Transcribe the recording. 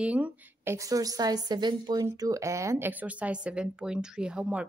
Exercise 7.2 and exercise 7.3 homework.